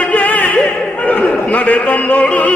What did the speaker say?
ನಡೆ ತಂದೋಡು.